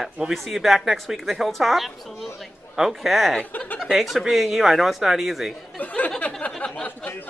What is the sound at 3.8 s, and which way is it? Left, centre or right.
Speech, centre.